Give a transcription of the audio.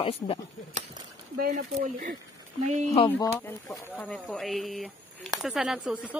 Isda. Bayan na po ulit. May Haba. Yan po, kami po ay sa nagsususo.